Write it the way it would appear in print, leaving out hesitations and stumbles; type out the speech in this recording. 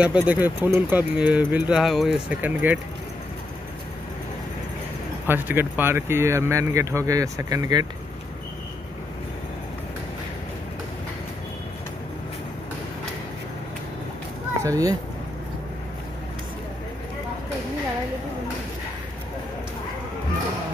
यहाँ पे देखिए फूल उल का मिल रहा है, वो ये second gate, first gate पार की मेन गेट हो गया, ये सेकंड गेट। चलिए।